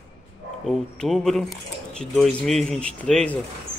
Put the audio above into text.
Outubro de 2023, ó.